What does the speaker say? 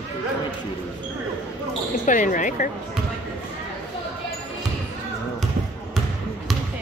He's put in Riker.